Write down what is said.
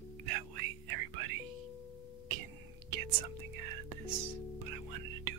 That way everybody can get something out of this. But I wanted to do